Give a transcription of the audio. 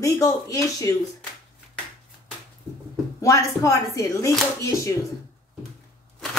Legal issues. Why this card is here? Legal issues.